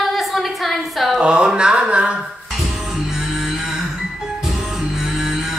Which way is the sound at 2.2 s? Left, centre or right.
Centre.